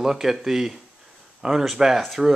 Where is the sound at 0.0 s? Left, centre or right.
Centre.